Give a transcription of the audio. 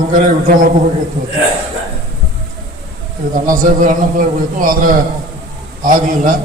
ಕರೆ ವಿಡ್ರಾ ಮಾಡ್ಕೋಬೇಕಾಗಿತ್ತು. ಇವತ್ತು ಅಣ್ಣಾ ಸಾಹೇಬ್ ಅಣ್ಣಪ್ಪ ಹೋಯಿತು, ಆದರೆ ಆಗಲಿಲ್ಲ.